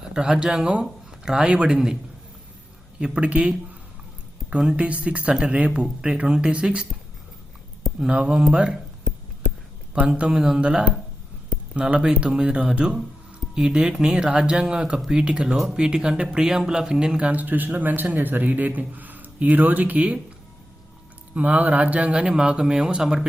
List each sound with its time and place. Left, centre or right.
0.0 s speech: centre
3.0 s speech: right
4.8 s speech: right
7.9 s speech: right
9.1 s a sound: centre
10.1 s speech: centre
17.4 s a man's voice: right
21.3 s speech: right; by 23.2 s centre